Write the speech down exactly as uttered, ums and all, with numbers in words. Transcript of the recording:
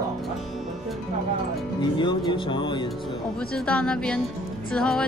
你你有你有想要的颜色？我不知道那边之后会。